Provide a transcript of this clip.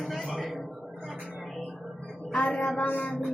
Arabama.